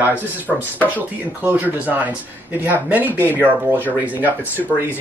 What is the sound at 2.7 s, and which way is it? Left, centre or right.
Speech, right.